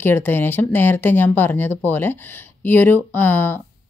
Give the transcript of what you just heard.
എടുത്തതിന് ശേഷം നേരത്തെ ഞാൻ പറഞ്ഞതുപോലെ ഈ ഒരു